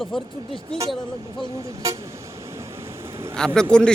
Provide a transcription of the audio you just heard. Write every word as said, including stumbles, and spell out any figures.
Faridpur district, এটা হলো Gopalganj district. আপনি কোন?